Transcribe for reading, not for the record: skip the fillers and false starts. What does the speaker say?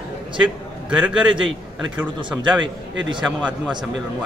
છેક ઘરે ઘરે જઈ અને ખેડૂતો સમજાવે એ દિશામાં આજનું આ સંમેલનનું.